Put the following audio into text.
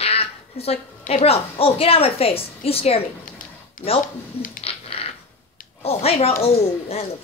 I'm just like, hey, bro. Oh, get out of my face. You scare me. Nope. Oh, hey, bro. Oh, that looked.